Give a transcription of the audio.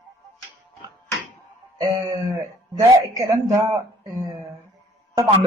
ده الكلام ده طبعا.